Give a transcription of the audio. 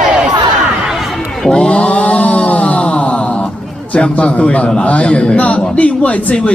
哇，这样就对了啦。那另外这位。